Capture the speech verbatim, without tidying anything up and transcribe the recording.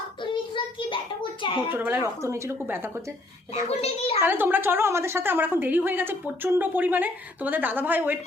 ছোটবেলায় রক্ত নিয়েছিল, খুব ব্যথা করছে। তাহলে তোমরা চলো আমাদের সাথে, আমার এখন দেরি হয়ে গেছে প্রচণ্ড পরিমাণে। তোমাদের দাদা ভাই ওয়েট।